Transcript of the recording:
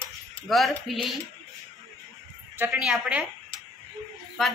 ગર ભીલી ચટણી આપણે સ્વાદ.